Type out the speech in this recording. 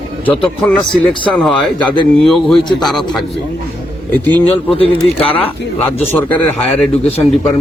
যতক্ষণ না সিলেকশন হয়, যাদের নিয়োগ হয়েছে তারা থাকবে। এই তিনজন প্রতিনিধি কারা? রাজ্য সরকারের higher education department.